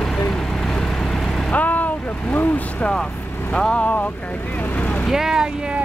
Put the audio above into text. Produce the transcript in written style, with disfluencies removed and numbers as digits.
Oh, the blue stuff. Oh, okay. Yeah.